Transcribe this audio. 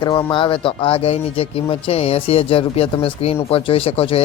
કરવામાં આવે તો આ ગાયની જે કિંમત છે 80,000 રૂપિયા, તમે સ્ક્રીન ઉપર જોઈ શકો છો.